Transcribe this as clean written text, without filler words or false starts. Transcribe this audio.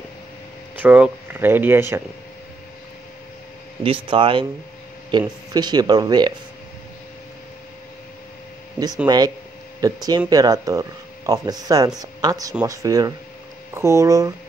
through radiation, this time in visible wave. This makes the temperature of the sun's atmosphere cooler.